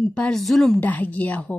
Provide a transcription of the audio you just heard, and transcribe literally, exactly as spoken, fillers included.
पर जुल्म ढह गया हो।